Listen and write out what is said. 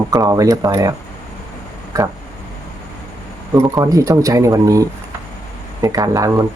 กรอไว้เรียบร้อยแล้ว กับ อุปกรณ์ที่ต้องใช้ในวันนี้ ในการล้างมน